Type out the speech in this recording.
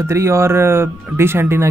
छतरी और dish antenna.